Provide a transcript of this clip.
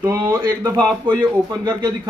तो एक दफा आपको ये ओपन करके दिखा।